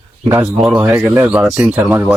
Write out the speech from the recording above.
গাছ বড় হয়ে গেলে বা 3-4 মাস বয়স।